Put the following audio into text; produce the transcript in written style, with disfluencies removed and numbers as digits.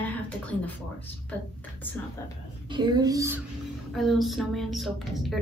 I have to clean the floors, but that's not that bad. Here's our little snowman soap.